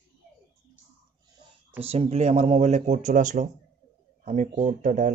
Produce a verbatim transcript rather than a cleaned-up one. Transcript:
তো সিম্পলি আমার মোবাইলে কোড চলে আসলো, আমি কোডটা ডায়াল।